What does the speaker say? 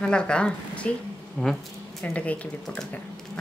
நல்லா இருக்கா? சி ரெண்டு கைக்கு இப்படி போட்டிருக்கேன்.